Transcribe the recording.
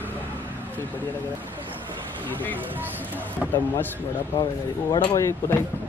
बढ़िया लग रहा है। ये देखिए गाइस, कितना मस्त वड़ा पाव है। वो वड़ा पाव ये पूरा।